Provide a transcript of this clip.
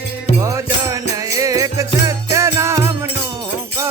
ભજન એક સત્ય નામનું.